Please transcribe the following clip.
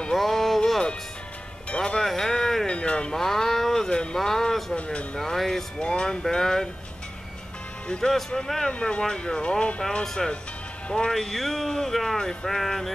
Roll looks above ahead and you're miles and miles from your nice warm bed. You just remember what your old pal said. Boy, you got a friend.